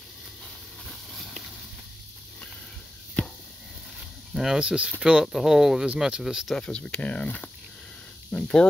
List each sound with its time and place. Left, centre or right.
4.3 s speech: centre
6.5 s speech: centre